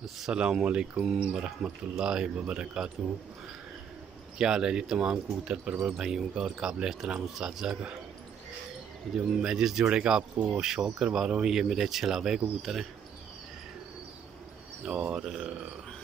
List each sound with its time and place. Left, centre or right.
0.3 s speech: centre
4.4 s speech: centre
9.1 s speech: centre
14.9 s speech: centre